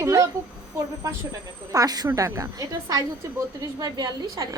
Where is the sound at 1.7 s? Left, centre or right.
Right.